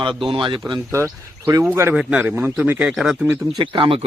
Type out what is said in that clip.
2 वाजेपर्यंत थोडी उघड भेटणार आहे. म्हणून तुम्ही काय करा, तुम्ही तुमचे कामं.